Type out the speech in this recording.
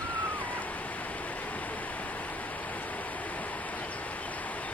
(no speech)